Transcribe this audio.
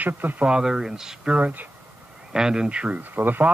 The Father in spirit and in truth. For the Father